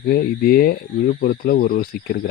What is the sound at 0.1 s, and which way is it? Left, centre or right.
Speech, left.